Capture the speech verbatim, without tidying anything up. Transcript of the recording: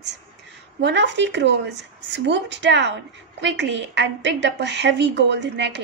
One of the crows swooped down quickly and picked up a heavy gold necklace.